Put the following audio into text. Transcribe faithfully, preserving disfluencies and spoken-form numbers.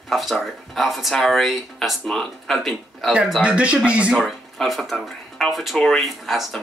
AlphaTauri. AlphaTauri. Aston Martin. Alpine. Yeah, this should be easy. AlphaTauri. AlphaTauri. AlphaTauri. Aston.